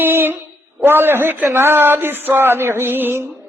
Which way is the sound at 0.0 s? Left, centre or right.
Right.